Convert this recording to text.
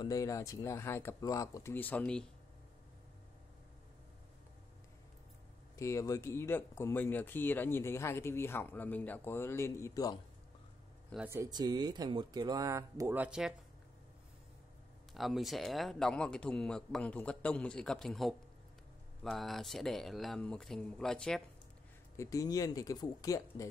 Còn đây là chính là hai cặp loa của TV Sony. Thì với cái ý định của mình là khi đã nhìn thấy hai cái TV hỏng là mình đã có lên ý tưởng là sẽ chế thành một cái loa, bộ loa chép. Mình sẽ đóng vào cái thùng bằng thùng cắt tông, mình sẽ gập thành hộp và sẽ để làm thành một loa chép. Thì tuy nhiên thì cái phụ kiện để